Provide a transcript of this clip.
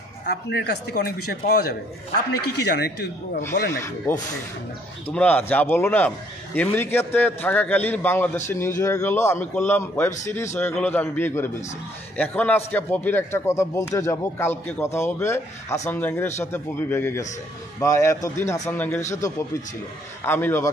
আপনার কাছ থেকে অনেক বিষয় পাওয়া যাবে। আপনি কি কি জানেন একটু বলেন না একটু। ওফ, তোমরা যা বলো না, আমেরিকাতে থাকাকালীন বাংলাদেশে নিউজ হয়ে গেল, আমি করলাম ওয়েব সিরিজ হয়ে গেল যে আমি বিয়ে করে ফেলছি। এখন আজকে পপির একটা কথা বলতে যাব, কালকে কথা হবে হাসান জাহাঙ্গীরের সাথে পপি ভেঙে গেছে, বা এতদিন হাসান জাহাঙ্গীরের সাথে পপি ছিল। আমি বাবা।